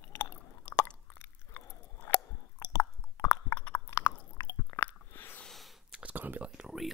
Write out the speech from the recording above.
It's gonna be like really.